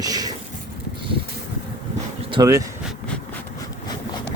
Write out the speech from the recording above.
Tabi.